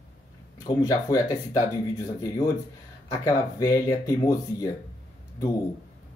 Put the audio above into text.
Como já foi até citado em vídeos anteriores, aquela velha teimosia do.